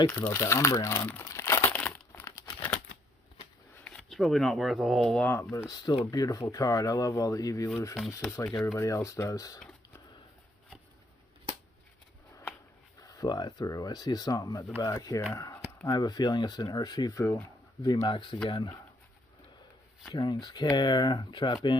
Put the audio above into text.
About that Umbreon. It's probably not worth a whole lot, but it's still a beautiful card. I love all the Eeveelutions, just like everybody else does. Fly through. I see something at the back here. I have a feeling it's an Urshifu VMAX again. Caring's Care, Trapinch.